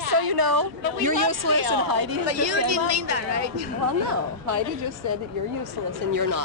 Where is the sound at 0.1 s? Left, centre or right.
Right.